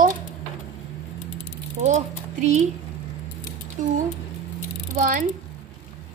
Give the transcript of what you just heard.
Oh, 3, 2, 1.